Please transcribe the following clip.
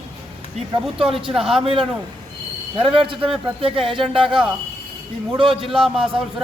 ఈ ప్రభుత్వాలు ఇచ్చిన హామీలను నెరవేర్చడమే ప్రత్యేక ఎజెండాగా ఈ మూడో జిల్లా మహాసభలు.